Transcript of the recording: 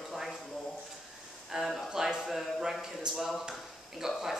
Applying for more. Applied for Rankin as well and got quite